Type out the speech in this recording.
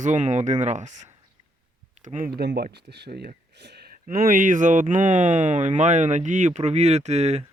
Сезону один раз. Тому будемо бачити, що і як. Ну і заодно маю надію провірити.